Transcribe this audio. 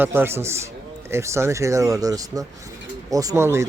Atlarsınız. Efsane şeyler vardı arasında. Osmanlı'ydı.